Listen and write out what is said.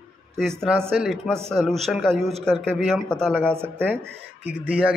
तो इस तरह से लिटमस सोल्यूशन का यूज करके भी हम पता लगा सकते हैं कि दिया।